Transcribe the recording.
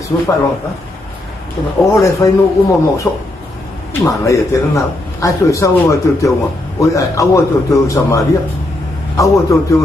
Iesu faailoga tagata. O le fai nuu uma ma soo. Manaia tele na. Ae toe sau ai teuteuga, oi ae aua tou te o i Samaria. Aua tou te o.